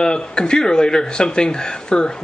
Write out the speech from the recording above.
Computer later, something for